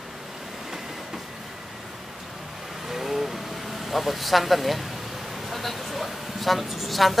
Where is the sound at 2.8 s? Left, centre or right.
Centre.